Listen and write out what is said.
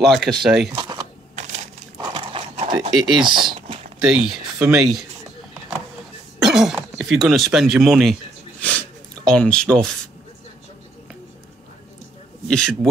Like I say, it is for me, if you're going to spend your money on stuff, you should